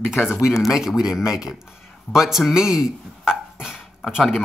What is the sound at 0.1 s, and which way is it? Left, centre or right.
Speech, left.